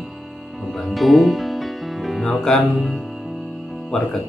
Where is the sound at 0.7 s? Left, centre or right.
Centre.